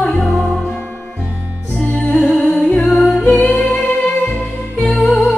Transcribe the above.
よ。梅雨に。